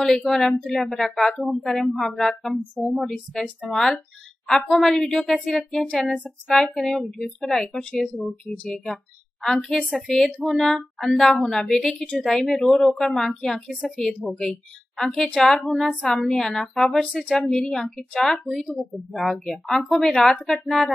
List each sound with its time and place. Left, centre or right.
0.0 s a woman's voice: centre
5.3 s a woman's voice: centre
9.4 s a woman's voice: centre